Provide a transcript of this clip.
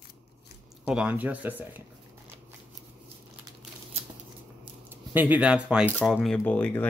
Hold on just a second. Maybe that's why he called me a bully, because I